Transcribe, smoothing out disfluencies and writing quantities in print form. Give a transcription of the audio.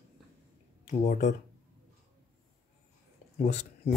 Water.